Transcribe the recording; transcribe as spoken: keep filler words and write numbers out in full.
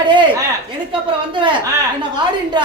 டேய், எனக்கு அப்புறம் வந்தவன் என்ன வாடின்றா.